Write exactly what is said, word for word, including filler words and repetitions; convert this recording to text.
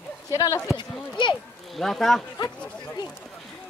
Și era la fel, nu? Gata?